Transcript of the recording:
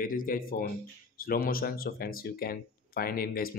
Where is guys phone slow motion. So friends, you can find in guys.